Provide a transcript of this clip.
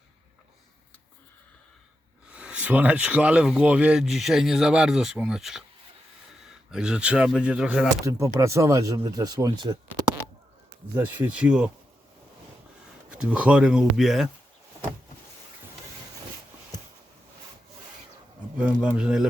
Słoneczko, ale w głowie dzisiaj nie za bardzo słoneczko. Także trzeba będzie trochę nad tym popracować, żeby te słońce zaświeciło w tym chorym łbie. A powiem wam, że najlepiej.